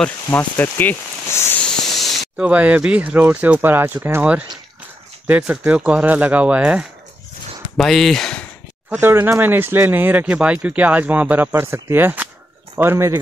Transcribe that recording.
और मस्त करके। तो भाई अभी रोड से ऊपर आ चुके हैं और देख सकते हो कोहरा लगा हुआ है भाई। फतोड़ी ना मैंने इसलिए नहीं रखी भाई क्योंकि आज वहाँ बर्फ़ पड़ सकती है और मेरी।